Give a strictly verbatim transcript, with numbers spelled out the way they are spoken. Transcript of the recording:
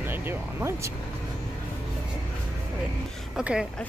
I do online school. So, okay. Okay, I